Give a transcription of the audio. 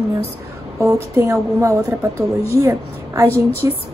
Ou que tem alguma outra patologia, a gente